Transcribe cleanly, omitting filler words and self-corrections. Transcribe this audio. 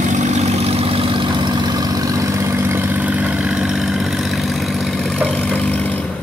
(no speech)